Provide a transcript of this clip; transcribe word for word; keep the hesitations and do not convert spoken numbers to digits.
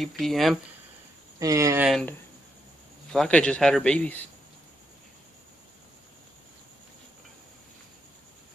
P M and Flaca just had her babies.